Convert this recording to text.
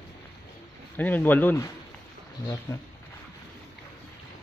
อันนี้เป็นบัวรุ่น นะ